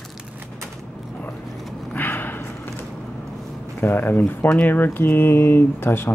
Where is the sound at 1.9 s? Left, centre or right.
Left.